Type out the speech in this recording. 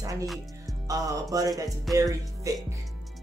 I need butter that's very thick.